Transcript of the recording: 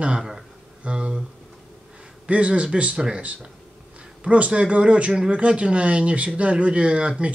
Бизнес без стресса. Просто я говорю очень увлекательно, и не всегда люди отмечают.